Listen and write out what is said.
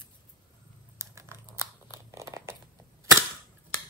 (no speech)